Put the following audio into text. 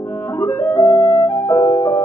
(no speech)